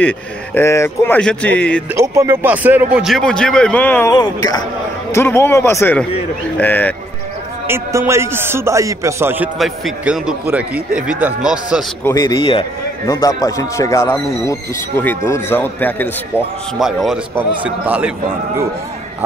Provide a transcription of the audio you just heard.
É, como a gente... Opa, meu parceiro, bom dia, meu irmão. Ô, cara, tudo bom, meu parceiro? É. Então é isso daí, pessoal. A gente vai ficando por aqui devido às nossas correrias. Não dá pra gente chegar lá nos outros corredores, onde tem aqueles porcos maiores pra você tá levando, viu?